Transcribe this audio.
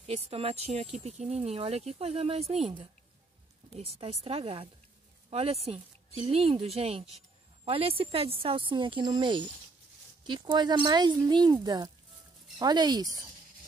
Esse tomatinho aqui pequenininho, olha que coisa mais linda. Esse tá estragado. Olha assim, que lindo, gente. Olha esse pé de salsinha aqui no meio. Que coisa mais linda. Olha isso.